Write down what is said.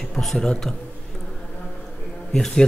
Posle rata. Jeste.